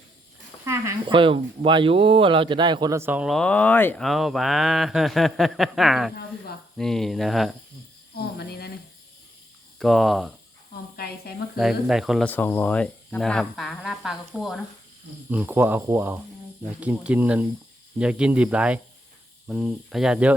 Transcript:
ค่าหาง ค่อยว่าอยู่เราจะได้คนละ200เอาไป นี่นะฮะ อ้อมอันนี้นะนี่ ก็ อ้อมไก่ใช้มะเขือ ได้คนละ200นะครับ ลาบปลาลาบปลากับคั่วเนาะ คั่วเอาคั่วเอาอย่ากินนั่นอย่ากินดิบหลายมันพยาธิเยอะ